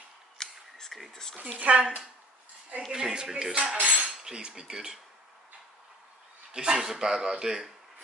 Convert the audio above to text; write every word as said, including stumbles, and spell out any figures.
It's getting disgusting. You can. Please be good. Please be good. This was a bad idea.